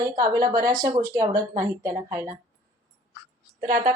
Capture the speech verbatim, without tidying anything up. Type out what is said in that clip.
काव्याला बऱ्याचशा गोष्टी आवडत नाहीत त्याला खायला. तर आता.